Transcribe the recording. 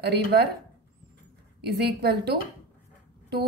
River is equal to 2.